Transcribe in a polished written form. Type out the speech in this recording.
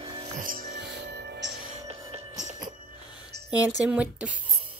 Dancing with the.